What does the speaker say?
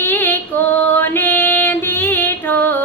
કોને દીઠો?